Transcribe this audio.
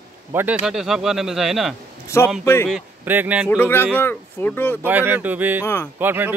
Birthday सर्डे सब गर्न मिल्छ हैन? सबै। Pregnant photographer, photo, boyfriend to be, girlfriend.